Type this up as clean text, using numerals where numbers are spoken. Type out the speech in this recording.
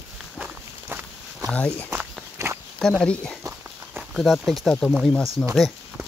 はい、かなり下ってきたと思いますので、